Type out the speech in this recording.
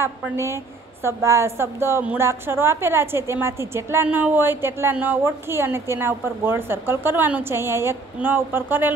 આપણને શબ્દ મૂળાક્ષરો આપેલા છે, તેમાંથી જેટલા ન હોય તેટલા ન ઓળખી અને તેના ઉપર ગોળ સર્કલ કરવાનું છે. અહીંયા એક ન ઉપર કરેલું.